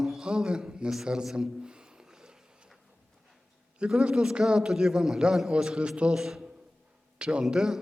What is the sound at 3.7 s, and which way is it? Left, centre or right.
A man's voice, centre.